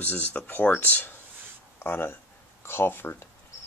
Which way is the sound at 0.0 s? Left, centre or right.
Left.